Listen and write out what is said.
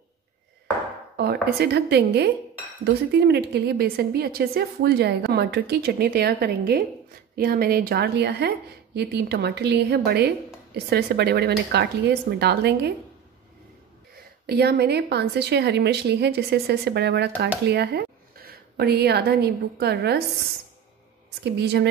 और इसे ढक देंगे 2 से 3 मिनट के लिए। बेसन भी अच्छे से फूल जाएगा। टमाटर की चटनी तैयार करेंगे। यहाँ मैंने जार लिया है, ये 3 टमाटर लिए हैं बड़े, इस तरह से बड़े बड़े मैंने काट लिए, इसमें डाल देंगे। यहाँ मैंने 5 से 6 हरी मिर्च ली है, जिसे इस तरह से बड़ा बड़ा काट लिया है। और ये आधा नींबू का रस, इसके बीज हमने